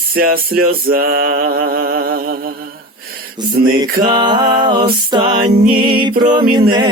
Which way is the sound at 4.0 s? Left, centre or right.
Centre.